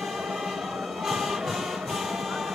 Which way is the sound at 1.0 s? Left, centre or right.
Centre.